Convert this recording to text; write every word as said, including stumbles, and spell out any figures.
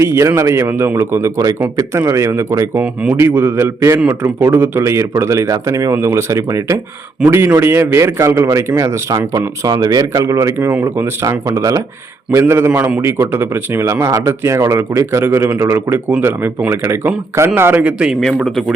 இளநரையை வந்து உங்களுக்கு வந்து குறைக்கும், பித்த நரையை வந்து குறைக்கும், முடி உதுதல், பேன் மற்றும் பொடுகு தொல்லை ஏற்படுதல், இது அத்தனையுமே வந்து உங்களுக்கு சரி பண்ணிட்டு முடியினுடைய வேர்க்கால்கள் வரைக்குமே அதை ஸ்ட்ராங் பண்ணும். ஸோ அந்த வேர்க்கால்கள் வரைக்குமே உங்களுக்கு வந்து ஸ்ட்ராங் பண்ணுறதால எந்த விதமான முடி கொட்டுறது பிரச்சனையும் இல்லாமல் அடர்த்தியாக வளரக்கூடிய, கருகருவென்று வளரக்கூடிய கூந்தல் அமைப்பு உங்களுக்கு கிடைக்கும். கண் ஆரோக்கியத்தை மேம்படுத்தக்கூடிய.